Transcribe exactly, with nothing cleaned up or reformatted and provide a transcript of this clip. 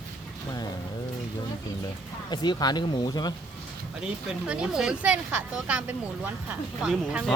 แม่เออเยอะจริงๆเลยไอ้สีขาวนี่คือหมูใช่ไหม อันนี้เป็นหมู ตัวนี้หมู เส้น เส้นค่ะ ตัวกลางเป็นหมูล้วนค่ะ อันนี้หมู ทาง เส้น